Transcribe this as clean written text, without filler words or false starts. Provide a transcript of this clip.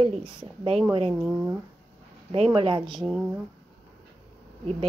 Delícia, bem moreninho, bem molhadinho e bem.